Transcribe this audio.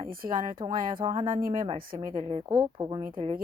이 시간을 통하여서 하나님의 말씀이 들리고 복음이 들리게.